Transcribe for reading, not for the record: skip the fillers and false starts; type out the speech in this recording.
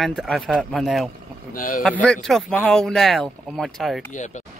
And I've hurt my nail. No, I've ripped off my whole nail on my toe. Yeah, but.